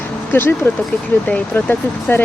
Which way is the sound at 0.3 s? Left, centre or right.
Left.